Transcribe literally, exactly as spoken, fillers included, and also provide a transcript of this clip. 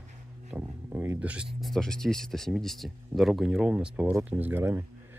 Там и до ста шестидесяти, ста семидесяти. Дорога неровная, с поворотами, с горами.